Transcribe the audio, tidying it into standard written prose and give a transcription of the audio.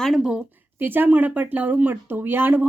अनुभव तिच्या मनपटलावर उमटतो. या अनुभव.